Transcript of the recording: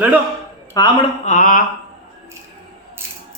ಲಡ್ಡು, ಆ ಮಾಡು, ಆ.